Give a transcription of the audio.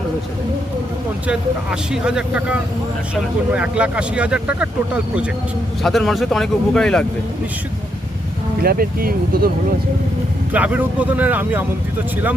হয়েছে? পঞ্চায়েত 80,000 টাকা সম্পূর্ণ, 1,80,000 টাকা টোটাল প্রজেক্ট। সাধারণ মানুষের তো অনেক উপকারই লাগবে। নিশ্চিত। ক্লাবের কি উদ্বোধন হলো আজকে? ক্লাবের উদ্বোধনের আমি আমন্ত্রিত ছিলাম।